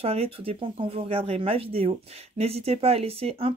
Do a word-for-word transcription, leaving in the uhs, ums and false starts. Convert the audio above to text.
Soirée, tout dépend quand vous regarderez ma vidéo. N'hésitez pas à laisser un